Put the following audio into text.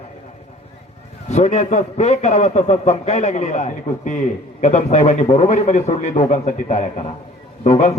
सोन्याचा स्प्रे करावा तसा चमकायला लागलेला आहे. कुस्ती कदम साहेबांनी बरोबरीमध्ये सोडली. दोघांसाठी टाळ्या करा दोघांसाठी.